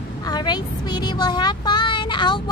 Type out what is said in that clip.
All right, sweetie, we'll have fun. I'll